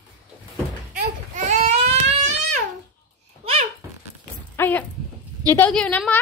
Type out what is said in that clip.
Ai vậy? Dì Tư kêu năm.